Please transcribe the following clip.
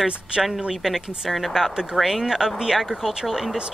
There's generally been a concern about the graying of the agricultural industry.